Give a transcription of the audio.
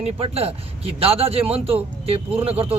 पटलं की दादा जे म्हणतो ते पूर्ण करतो.